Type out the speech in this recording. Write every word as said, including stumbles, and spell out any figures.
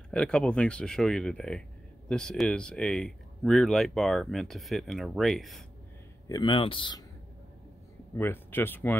I had a couple of things to show you today. This is a rear light bar meant to fit in a Wraith. It mounts with just one.